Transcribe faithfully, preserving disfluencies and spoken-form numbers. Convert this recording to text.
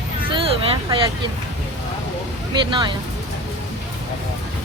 ซื้อไหมใครอยากกิน เม็ดหน่อยนะ